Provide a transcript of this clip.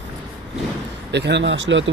এখানে না আসলে হয়তো।